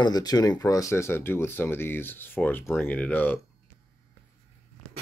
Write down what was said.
Kind of the tuning process I do with some of these as far as bringing it up.